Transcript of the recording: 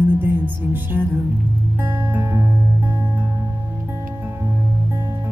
The dancing shadow.